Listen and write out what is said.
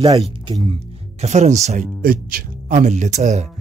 ላይገኝ ከፈረንሳይ እጅ አመለጠ።